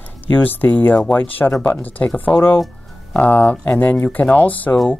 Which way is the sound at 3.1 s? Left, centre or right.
Left.